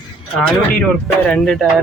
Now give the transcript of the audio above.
420 റുപ്യ, രണ്ട് ടയർ.